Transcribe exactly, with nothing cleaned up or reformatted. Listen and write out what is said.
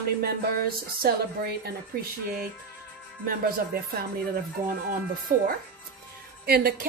Members celebrate and appreciate members of their family that have gone on before. In the